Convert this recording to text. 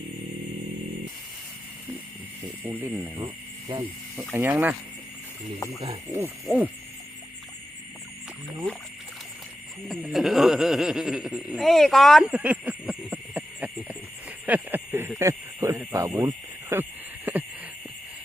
อู้ลิ้นนะเนาะ ใช่ อันยังนะ หลิงกัน อู้อู้ เนาะ นี่ก่อน ป่าบุญ